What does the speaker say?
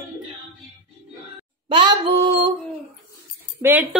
बाबू बेटू।